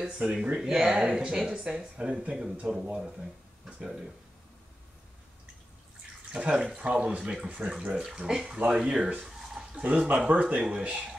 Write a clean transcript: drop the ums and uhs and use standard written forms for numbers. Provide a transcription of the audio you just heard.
For the ingredient, yeah, I didn't think of that. It changes things. I didn't think of the total water thing. That's a good idea. I've had problems making French bread for a lot of years. So this is my birthday wish.